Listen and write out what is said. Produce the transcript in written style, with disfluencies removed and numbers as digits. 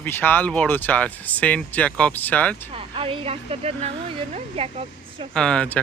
বিশাল বড় church, Saint Jacob's church. হ্যাঁ, আর এই রাস্তাটার নামও ওই জন্য জ্যাকব। হ্যাঁ,